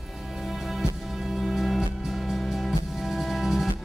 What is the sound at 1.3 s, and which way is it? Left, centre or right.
Music, centre.